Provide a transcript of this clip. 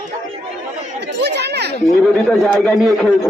নিবেদিতা জায়গা নিয়ে খেলছে।